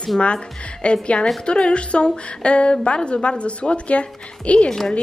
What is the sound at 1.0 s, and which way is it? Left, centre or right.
A woman's voice, left.